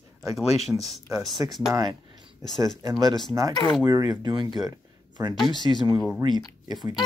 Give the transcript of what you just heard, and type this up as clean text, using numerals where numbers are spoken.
Galatians 6:9, it says, "And let us not grow weary of doing good, for in due season we will reap if we do